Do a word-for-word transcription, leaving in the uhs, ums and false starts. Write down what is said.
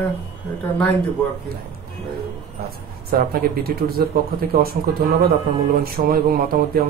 এটা নাইন দেবো আর কি। আচ্ছা স্যার, আপনাকে বিটি ট্যুরসের পক্ষ থেকে অসংখ্য ধন্যবাদ আপনার মূল্যবান সময় এবং মতামত দিয়ে।